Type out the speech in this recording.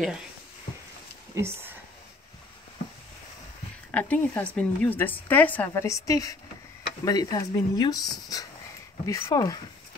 Here is, I think it has been used. The stairs are very stiff, but it has been used before.